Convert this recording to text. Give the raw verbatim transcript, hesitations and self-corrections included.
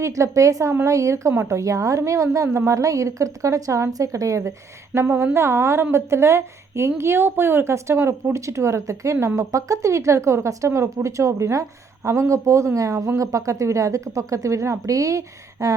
வீட்டில் பேசாமலாம் இருக்க மாட்டோம். யாருமே வந்து அந்த மாதிரிலாம் இருக்கிறதுக்கான சான்ஸே கிடையாது. நம்ம வந்து ஆரம்பத்தில் எங்கேயோ போய் ஒரு கஸ்டமரை பிடிச்சிட்டு வர்றதுக்கு நம்ம பக்கத்து வீட்டில் இருக்க ஒரு கஸ்டமரை பிடிச்சோம் அப்படின்னா அவங்க போதுங்க. அவங்க பக்கத்து வீடு, அதுக்கு பக்கத்து வீடுன்னு அப்படியே.